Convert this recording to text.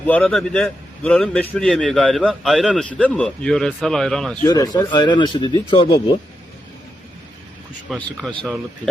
Bu arada bir de buranın meşhur yemeği galiba ayran aşı değil mi bu? Yöresel ayran aşı çorbası. Yöresel ayran aşı dediği çorba bu. Kuşbaşı kaşarlı pilav.